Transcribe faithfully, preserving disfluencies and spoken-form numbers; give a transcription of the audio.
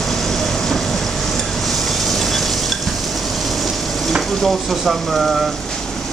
We put also some uh,